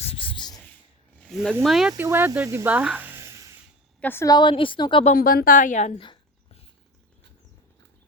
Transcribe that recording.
Nagmayat ti weather, di ba? Kaslawan is no kabambantayan.